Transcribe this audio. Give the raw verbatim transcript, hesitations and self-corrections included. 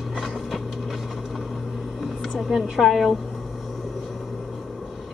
Second trail.